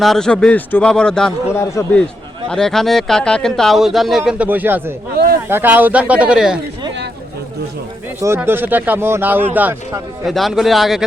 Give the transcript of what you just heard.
1520 টুবা বড় ধান 1520। আর এখানে কাকা কিন্তু আউশ ধান নিয়ে কিন্তু বসে আছে। কাকা, আউশ ধান কত করে? 1400 টাকা মন আউশ ধান। এই ধানগুলি আগে।